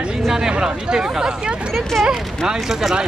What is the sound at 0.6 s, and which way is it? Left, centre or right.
Speech, centre.